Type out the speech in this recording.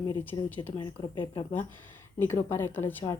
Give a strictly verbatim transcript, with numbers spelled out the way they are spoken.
మీరు ఇచ్చిన ఉచితమైన కృపే ప్రభా. నీ కృప రెక్కల చాటు.